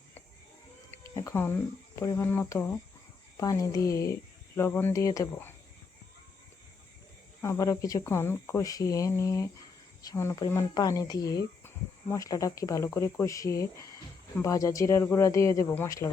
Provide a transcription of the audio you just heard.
এখন পরিমাণ মতো পানি দিয়ে লবণ দিয়ে দেব। আবারও কিছুক্ষণ কষিয়ে নিয়ে সামান্য পরিমাণ পানি দিয়ে মশলাটা কি ভালো করে কষিয়ে ভাজা জিরার গুঁড়া দিয়ে দেবো মশলার।